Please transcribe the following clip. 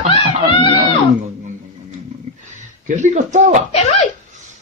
¡Qué rico estaba! ¡Te voy!